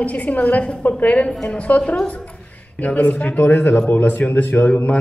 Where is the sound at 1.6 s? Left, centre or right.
Left.